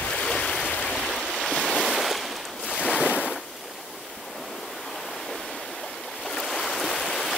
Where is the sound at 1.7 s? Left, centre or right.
Centre.